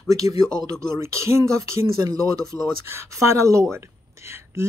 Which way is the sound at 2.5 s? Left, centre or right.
Left.